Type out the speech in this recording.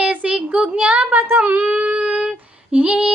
సిగ్గు జ్ఞాపకం. ఈ.